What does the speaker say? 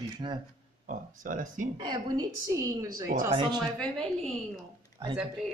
Bicho, né? Ó, você olha assim. É bonitinho, gente. Pô, ó, só não é vermelhinho, mas é preto.